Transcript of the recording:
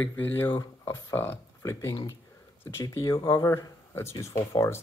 Quick video of flipping the GPU over. That's useful for